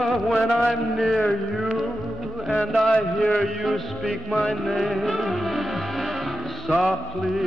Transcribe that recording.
When I'm near you and I hear you speak my name softly.